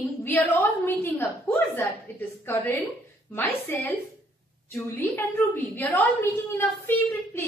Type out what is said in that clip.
We are all meeting up. Who is that? It is Karan, myself, Julie and Ruby. We are all meeting in our favorite place.